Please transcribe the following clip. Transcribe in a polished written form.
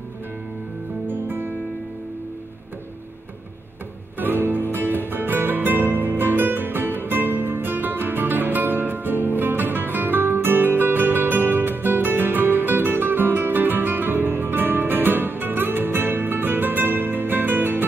(no speech)